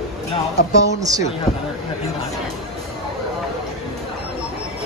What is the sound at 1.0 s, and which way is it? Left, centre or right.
Speech, centre.